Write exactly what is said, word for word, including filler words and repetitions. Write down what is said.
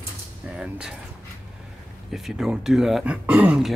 And if you don't do that,